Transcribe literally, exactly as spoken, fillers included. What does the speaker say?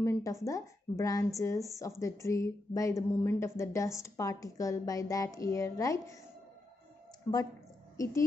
Movement of the branches of the tree, by the movement of the dust particle, by that air, right? But it.